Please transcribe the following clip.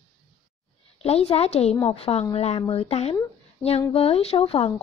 Lấy giá trị một phần là 18 nhân với số phần.